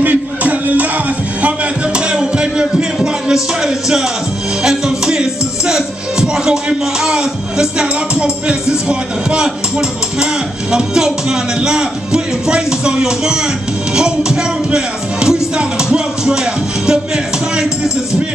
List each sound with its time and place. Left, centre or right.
0.0 s music: right
1.4 s a sound: right
4.6 s music: centre